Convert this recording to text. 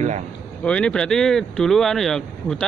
Hilang. Oh, ini berarti dulu anu ya, hutan.